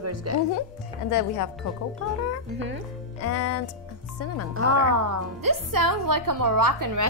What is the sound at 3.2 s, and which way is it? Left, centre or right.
Speech, left.